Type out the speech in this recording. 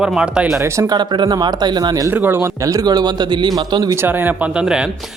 ಮಾಡ್ತಾ ಇಲ್ಲ, ration card ಅಪ್ಡೇಟನ್ನು ಮಾಡ್ತಾ ಇಲ್ಲ. ನಾನು ಎಲ್ರಿಗೂ ಹೇಳುವಂಥದ್ದು ಇಲ್ಲಿ ಮತ್ತೊಂದು ವಿಚಾರ ಏನಪ್ಪ ಅಂತಂದರೆ,